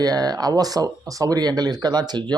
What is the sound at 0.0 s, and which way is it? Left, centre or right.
A man's voice, right.